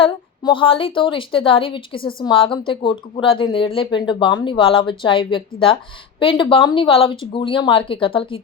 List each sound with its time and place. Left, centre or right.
0.0 s speech: left